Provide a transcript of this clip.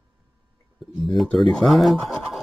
No 35.